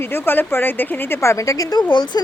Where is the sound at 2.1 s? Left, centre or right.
Left.